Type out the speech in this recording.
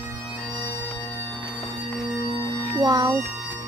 Wow.